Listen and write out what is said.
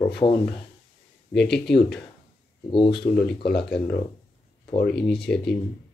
Profound gratitude goes to Lalit Kala Kendra for initiating